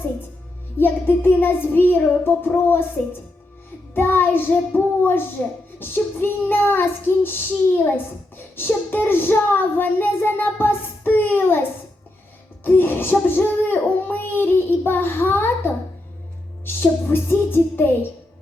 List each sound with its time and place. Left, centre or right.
0.8 s child singing: left
12.6 s child singing: left